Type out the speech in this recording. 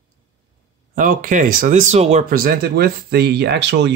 Okay, so this is what we're presented with, the actual